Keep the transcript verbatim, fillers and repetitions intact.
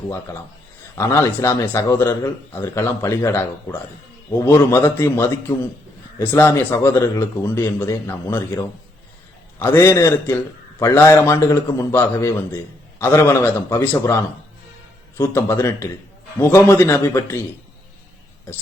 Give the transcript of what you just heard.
உருவாக்கலாம். ஆனால் இஸ்லாமிய சகோதரர்கள் அதற்கெல்லாம் பலிகேடாகக்கூடாது. ஒவ்வொரு மதத்தையும் மதிக்கும் இஸ்லாமிய சகோதரர்களுக்கு உண்டு என்பதை நாம் உணர்கிறோம். அதே நேரத்தில் பல்லாயிரம் ஆண்டுகளுக்கு முன்பாகவே வந்து அதர்வண வேதம் பவிச புராணம் சூத்தம் பதினெட்டில் முகமது நபி பற்றி.